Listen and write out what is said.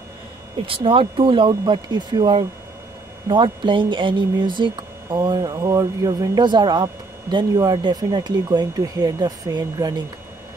It's not too loud, but if you are not playing any music or your windows are up, then you are definitely going to hear the fan running.